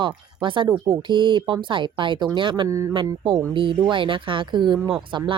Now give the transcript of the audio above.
วัสดุปลูกที่ป้อมใส่ไปตรงเนี้ยมันโป่งดีด้วยนะคะ คือเหมาะสำหรับ